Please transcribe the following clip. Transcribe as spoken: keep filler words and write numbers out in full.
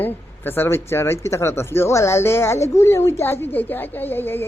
ফেসার বাচ্চা রাইত কিতা খারাপ আসলে ও আলে আলে গুলে।